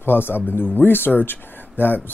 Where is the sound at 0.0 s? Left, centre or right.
Left.